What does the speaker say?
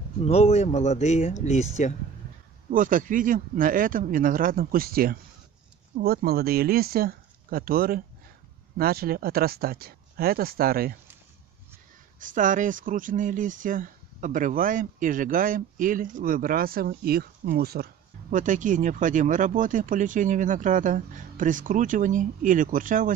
новые молодые листья. Вот как видим на этом виноградном кусте. Вот молодые листья, которые начали отрастать. А это старые. Старые скрученные листья обрываем и сжигаем или выбрасываем их в мусор. Вот такие необходимые работы по лечению винограда при скручивании или курчавости.